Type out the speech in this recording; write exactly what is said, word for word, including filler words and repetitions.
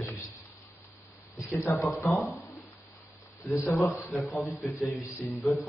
Juste. Et ce qui est important, c'est de savoir si la conduite que tu as eue, c'est une bonne.